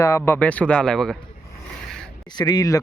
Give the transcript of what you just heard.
बाब्या सुद्धा आलाय बघा. श्री.